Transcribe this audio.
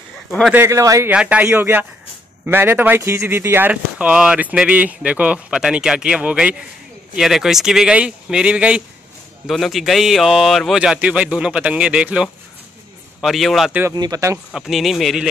वो देख लो भाई, यहाँ टाई हो गया। मैंने तो भाई खींच दी थी यार, और इसने भी देखो पता नहीं क्या किया, वो गई। ये देखो इसकी भी गई, मेरी भी गई, दोनों की गई। और वो जाती हुई भाई दोनों पतंगे देख लो। और ये उड़ाते हुए अपनी पतंग, अपनी नहीं मेरी ले।